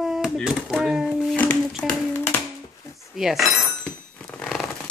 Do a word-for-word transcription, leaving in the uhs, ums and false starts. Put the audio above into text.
Are you recording? Yes.